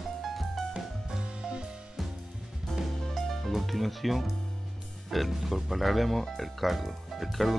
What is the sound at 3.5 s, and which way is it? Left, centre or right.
Speech, centre.